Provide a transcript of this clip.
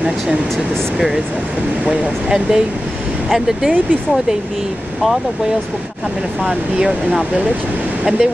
Connection to the spirits of the whales. And the day before they leave, all the whales will come in the farm here in our village, and they